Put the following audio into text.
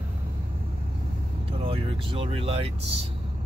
Got all your auxiliary lights.